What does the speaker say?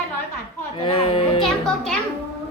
100 บาทพ่อจะได้ โปรแกรมโปรแกรม